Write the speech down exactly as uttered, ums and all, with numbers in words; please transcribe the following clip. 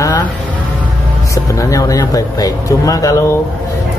Sebenarnya orangnya baik-baik, cuma kalau.